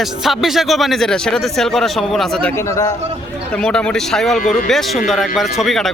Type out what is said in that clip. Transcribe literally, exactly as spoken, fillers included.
ছাব্বিশে কোরবানি যেটা, সেটাতে সেল করার সম্ভাবনা আছে। দেখেন, এটা মোটামুটি সাইওয়াল গরু, বেশ সুন্দর, একবার ছবি কাটা।